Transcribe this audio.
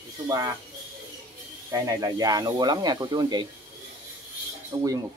Cây số 3. Cây này là già nua lắm nha cô chú anh chị. Nó nguyên một.